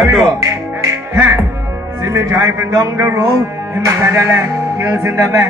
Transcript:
Here we go. Huh. See me driving down the road in my Cadillac, girls in the back.